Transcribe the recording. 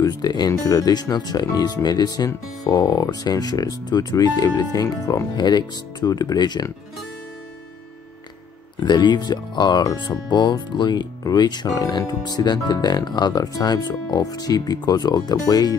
Used in traditional Chinese medicine for centuries to treat everything from headaches to depression. The leaves are supposedly richer in antioxidants than other types of tea because of the way